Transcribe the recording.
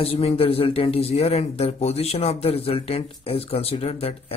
Assuming the resultant is here and the position of the resultant is considered that